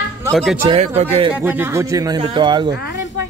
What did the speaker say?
Porque Cuchi Cuchi nos invitó a algo. Agarren, pues.